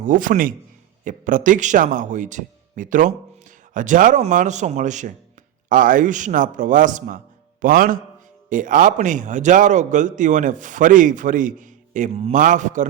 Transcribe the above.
હૂંફની એ પ્રતીક્ષામાં હોય છે. મિત્રો, હજારો માણસો મળશે આ આયુષ્યના પ્રવાસમાં, પણ એ આપણી હજારો ગલતીઓને ફરી ફરી એ માફ.